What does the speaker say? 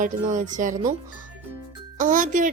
നിന്ന് വാങ്ങിച്ചായിരുന്നു. ആദ്യമായിട്ട്.